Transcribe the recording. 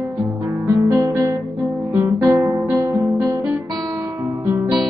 (no speech)